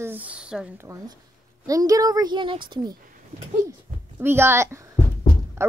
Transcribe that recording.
Is Sergeant Thorns. Then get over here next to me. Okay. We got a